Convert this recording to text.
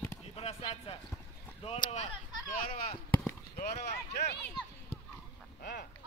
Не бросаться. Здорово, здорово, здорово. Чем? А.